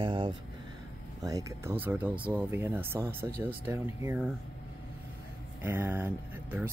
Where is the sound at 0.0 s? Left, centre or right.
Right.